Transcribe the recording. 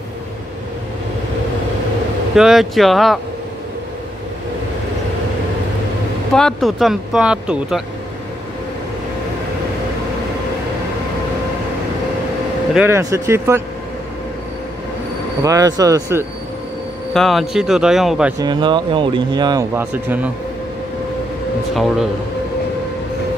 6月9号，八堵站，八堵站，6点17分，我拍摄的是开往七堵的1500行车，1507、1584圈呢，超热的。